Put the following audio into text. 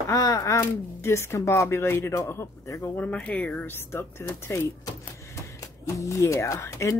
I'm discombobulated. Oh, there go one of my hairs stuck to the tape. Yeah, and